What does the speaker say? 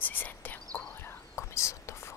Si sente ancora come sottofondo.